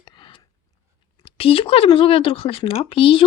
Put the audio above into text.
비숍까지만 소개하도록 하겠습니다. 비숍.